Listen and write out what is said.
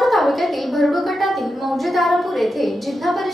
तालुक्यातील भरडू गटातील मौजे तारापूर येथे जिल्हा परिषद.